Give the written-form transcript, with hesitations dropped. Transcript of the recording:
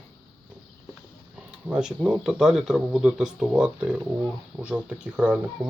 Значить, ну, та далі треба буде тестувати вже в таких реальних умовах.